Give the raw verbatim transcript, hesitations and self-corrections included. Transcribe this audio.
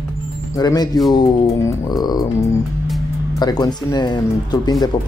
Remediu um, care conține tulpini de